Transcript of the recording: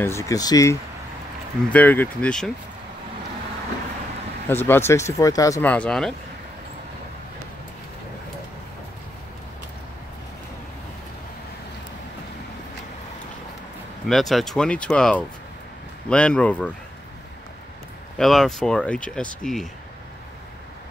As you can see, in very good condition. Has about 64,000 miles on it. And that's our 2012 Land Rover LR4 HSE.